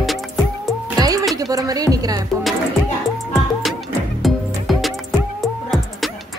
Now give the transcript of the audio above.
Dive அடிக்க போற மாதிரியே நிக்கிறேன் எப்பவுமே.